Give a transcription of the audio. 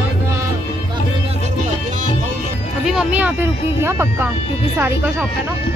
अभी मम्मी यहाँ पे रुकेगी हाँ पक्का, क्योंकि साड़ी का शॉप है ना।